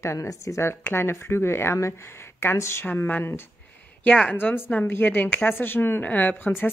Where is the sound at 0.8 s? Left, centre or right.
Left.